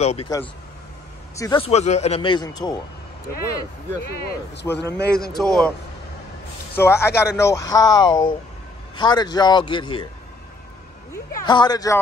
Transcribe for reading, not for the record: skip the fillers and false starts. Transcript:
Though, because, see, this was an amazing tour. It was. Yes, it was. This was an amazing tour. So I got to know how did y'all get here? How did y'all